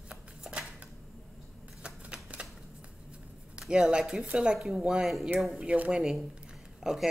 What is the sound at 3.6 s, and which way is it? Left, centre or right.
Speech, centre.